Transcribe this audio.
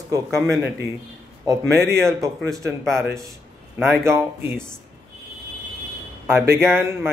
Community of Mary Help of Christian Parish, Naigaon East. I began my